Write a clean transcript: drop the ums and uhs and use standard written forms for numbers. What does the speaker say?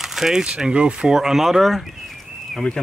page and go for another. And we can